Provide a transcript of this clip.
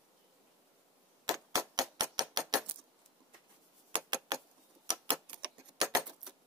(no speech)